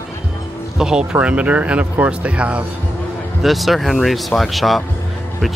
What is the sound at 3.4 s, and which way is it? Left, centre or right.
Speech, centre.